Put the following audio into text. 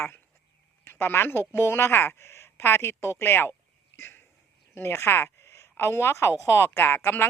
ประมาณ6 โมงเนาะค่ะพระอาทิตย์ตกแล้ว เนี่ยค่ะ เอางัวเข้าคอกกะกำลัง